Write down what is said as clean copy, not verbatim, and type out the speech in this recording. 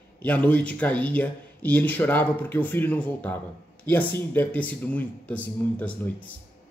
E a noite caía e ele chorava porque o filho não voltava. E assim deve ter sido muitas e muitas noites.